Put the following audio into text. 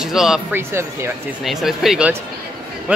There's a lot of free service here at Disney, so it's pretty good.